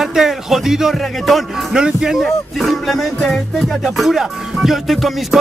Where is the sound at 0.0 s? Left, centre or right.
Centre.